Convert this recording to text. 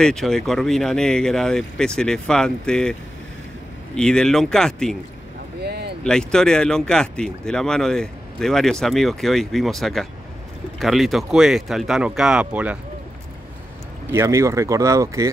Hecho de corvina negra, de pez elefante y del long casting. También. La historia del long casting, de la mano de varios amigos que hoy vimos acá. Carlitos Cuesta, Altano Cápola y amigos recordados que